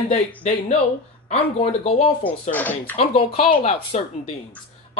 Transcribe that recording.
And they know I'm going to go off on certain things. I'm going to call out certain things.